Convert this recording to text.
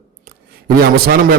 ഇനി അവസാനം.